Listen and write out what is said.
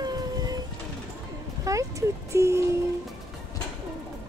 Hi, Tutti.